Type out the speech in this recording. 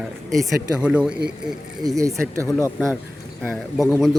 এই সাইডটা হলো এই সাইডটা হলো আপনার বঙ্গবন্ধু।